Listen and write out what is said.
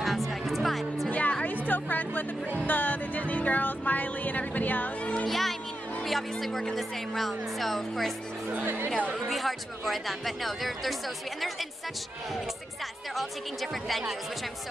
Aspect. It's fun. It's really Yeah, are you still friends with the Disney girls, Miley and everybody else? Yeah, I mean, we obviously work in the same realm, so of course, you know, it would be hard to avoid them. But no, they're so sweet, and they're in such success. They're all taking different venues, which I'm so